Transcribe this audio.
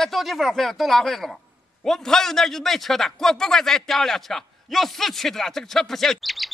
到地方坏，到哪坏了嘛？我们朋友那就卖车的，不管咱掉辆车，要四驱的了，这个车不行。